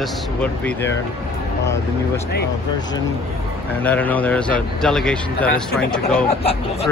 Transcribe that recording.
This would be the newest version, and I don't know, there is a delegation that is trying to go through.